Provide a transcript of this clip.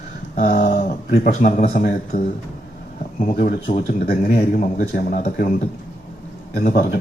Pre production നടക്കുന്ന സമയത്ത് മമ്മൂക്ക വിളിച്ച് ചോദിച്ചിട്ടുണ്ട്, ഇതെങ്ങനെയായിരിക്കും മമ്മൂക്ക ചെയ്യാൻ പോണത്, അതൊക്കെ ഉണ്ട് എന്ന് പറഞ്ഞു.